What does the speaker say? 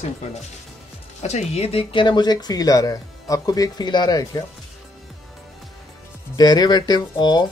Simple है। अच्छा, ये देख के ना मुझे एक फील आ रहा है, आपको भी एक फील आ रहा है क्या? Derivative of